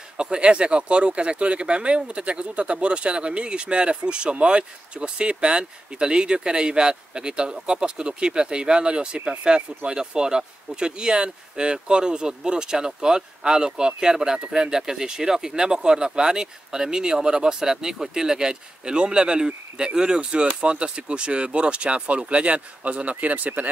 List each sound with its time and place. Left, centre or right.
0.2 s speech: right